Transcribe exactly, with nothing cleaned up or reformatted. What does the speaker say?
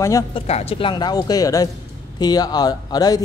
Nhé, tất cả chức năng đã ok ở đây. Thì ở ở đây.